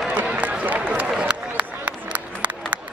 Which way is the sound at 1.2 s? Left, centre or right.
Right.